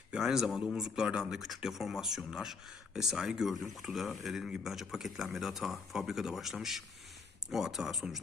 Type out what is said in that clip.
Ve aynı zamanda omuzluklardan da küçük deformasyonlar vesaire gördüm. Kutuda dediğim gibi bence paketlenmede hata fabrikada başlamış. O hata sonucunda.